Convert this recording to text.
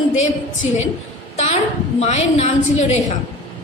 দেব ছিলেন, তার মায়ের নাম ছিল রেহা।